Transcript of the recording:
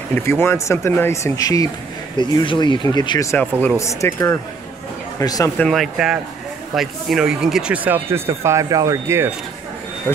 And if you want something nice and cheap, that usually you can get yourself a little sticker or something like that. Like, you know, you can get yourself just a $5 gift or